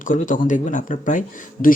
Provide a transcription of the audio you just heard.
করবে, তখন দেখবেন আপনার প্রায় 200।